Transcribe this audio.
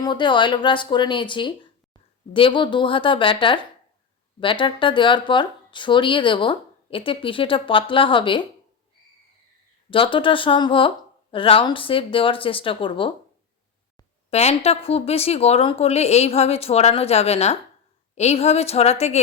মধ্যে oil brush করে নিয়েছি। দেব দু হাতা ব্যাটার। ব্যাটারটা দেওয়ার পর ছড়িয়ে দেব, এতে পিঠেটা পাতলা হবে। যতটা সম্ভব রাউন্ড শেপ দেওয়ার চেষ্টা করব। প্যানটা খুব বেশি গরম করলে এইভাবে ছড়ানো যাবে না। এইভাবে ছড়াতে গেলে।